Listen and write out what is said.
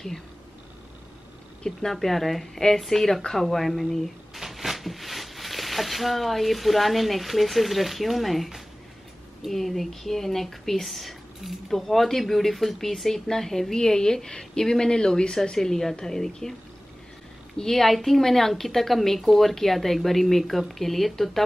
कितना प्यारा है, ऐसे ही रखा हुआ है मैंने ये। अच्छा, ये पुराने नेकलेसेस रखी हूँ मैं। ये देखिए नेक पीस, बहुत ही ब्यूटीफुल पीस है, इतना हैवी है ये। ये भी मैंने लोविसा से लिया था। ये देखिए, ये I think मैंने अंकिता का मेकओवर किया था एक बारी मेकअप के लिए, तो तब।